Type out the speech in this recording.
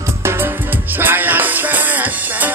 Try and try and try.